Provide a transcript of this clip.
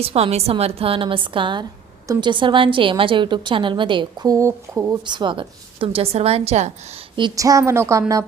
स्वामी समर्थ. नमस्कार. तुमच्या सर्वांचे माझ्या यूट्यूब चॅनलमध्ये खूप खूप स्वागत. तुमच्या सर्वांच्या इच्छा, मनोकामना.